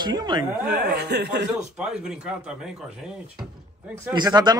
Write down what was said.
Mãe. É, fazer os pais brincar também com a gente. Tem que ser E você tá dando